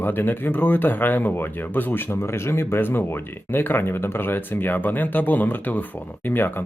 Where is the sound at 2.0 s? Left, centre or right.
Left.